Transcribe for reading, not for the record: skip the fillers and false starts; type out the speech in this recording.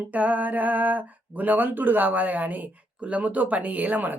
అంటారా? గుణవంతుడు కావాలి కానీ కులముతో పని ఏల మనకు.